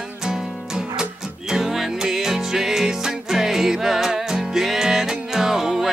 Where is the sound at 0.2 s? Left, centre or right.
Centre.